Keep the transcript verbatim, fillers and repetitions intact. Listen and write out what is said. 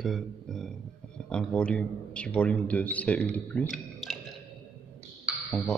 Euh, un volume, petit volume de C U deux plus. On va.